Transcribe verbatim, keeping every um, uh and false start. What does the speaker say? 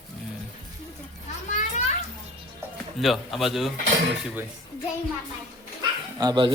હમ. જો આ બાજુ મુશીભાઈ. જય માતાજી. આ બાજુ.